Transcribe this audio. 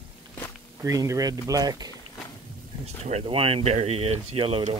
Green to red to black. That's where the wineberry is, yellow to